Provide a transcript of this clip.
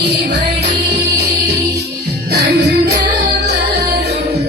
വഴി കണ്ടവരുണ്ടോ?